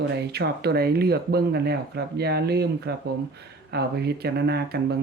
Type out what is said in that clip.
ตัวใดชอบตัวใดเลือกเบิ่งกันแล้วครับ อย่าลืมครับผม เอาไปพิจารณากันเบิ่ง